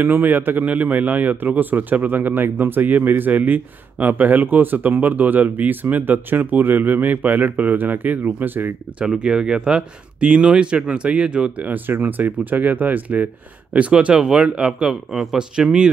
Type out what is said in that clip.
ट्रेनों में यात्रा करने वाली महिलाएं यात्रियों को सुरक्षा प्रदान करना एकदम सही है। मेरी सहेली पहल को सितंबर 2020 में दक्षिण पूर्व रेलवे में एक पायलट परियोजना के रूप में चालू किया गया था। तीनों ही स्टेटमेंट सही है, जो स्टेटमेंट सही पूछा गया था, इसलिए इसको। अच्छा, वर्ल्ड आपका पश्चिमी।